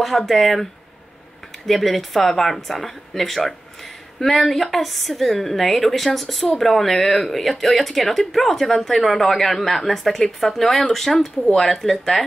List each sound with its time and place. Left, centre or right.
0.3 s speech: centre
1.7 s speech: centre